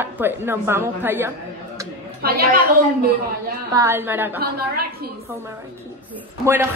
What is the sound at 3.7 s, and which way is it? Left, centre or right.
Speech, centre.